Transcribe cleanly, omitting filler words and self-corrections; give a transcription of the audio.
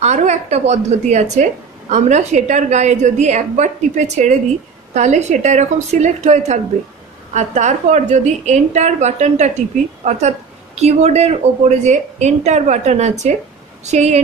আরও একটা পদ্ধতি আছে, আমরা সেটার গায়ে যদি একবার টিপে ছেড়ে দিই তাহলে সেটা এরকম সিলেক্ট হয়ে থাকবে, আর তারপর যদি এন্টার বাটনটা টিপি, অর্থাৎ কিবোর্ডের ওপরে যে এন্টার বাটন আছে সেই।